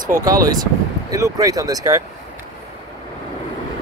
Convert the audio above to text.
Spoke alloys. They look great on this car.